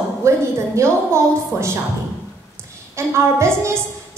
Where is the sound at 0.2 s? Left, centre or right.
Right.